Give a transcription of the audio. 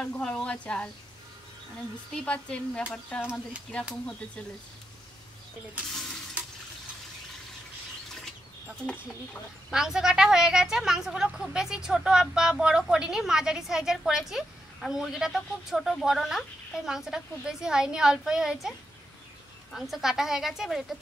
ঘরোয়া চাল, মানে বুঝতেই পারছেন ব্যাপারটা আমাদের কিরকম হতে চলেছে। তখন ঝিলি মাংস কাটা হয়ে গেছে। মাংসগুলো খুব বেশি ছোট বা বড় করিনি, মাঝারি সাইজের করেছি। আর মুরগিটা তো খুব ছোট বড় না, তাই মাংসটা খুব বেশি হয়নি, অল্পই হয়েছে। মাংস কাটা হয়ে গেছে, এবার এটা।